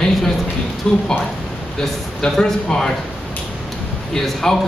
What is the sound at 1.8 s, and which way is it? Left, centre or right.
Speech, centre.